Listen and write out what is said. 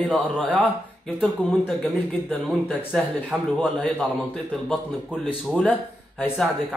الرائعة. جبت لكم منتج جميل جدا، منتج سهل الحمل، وهو اللي هيقضي على منطقة البطن بكل سهولة، هيساعدك.